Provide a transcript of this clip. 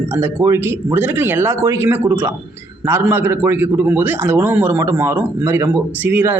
அந்த கோழிக்கு முடிஞ்சளவுக்கு எல்லா கோழிக்குமே கொடுக்கலாம். நார்மலாக இருக்கிற கோழிக்கு கொடுக்கும்போது அந்த உணவு முறை மட்டும் மாறும். இந்த மாதிரி ரொம்ப சிவியராக.